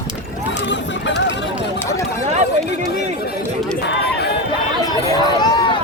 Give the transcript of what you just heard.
पहिली गेली.